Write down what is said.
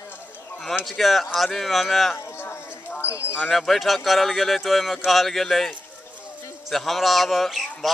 मंचके आदमीमे हमे बैठक करल गेलै तऽ ओहिमे कहल गेलै से हमरा आब।